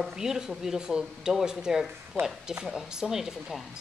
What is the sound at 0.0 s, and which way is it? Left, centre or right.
Speech, centre.